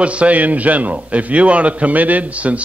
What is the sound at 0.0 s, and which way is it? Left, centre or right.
A man's voice, right.